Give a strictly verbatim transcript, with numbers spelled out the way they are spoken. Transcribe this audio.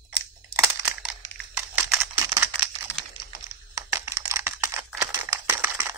(no speech)